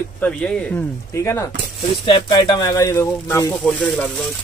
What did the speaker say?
भैया ये, ठीक है ना। फिर इस टाइप का आइटम आएगा, ये देखो मैं आपको खोल के दिखा देता हूँ।